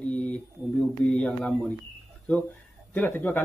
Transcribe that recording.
Di ubi-ubi yang lama ni. So itulah tujuan.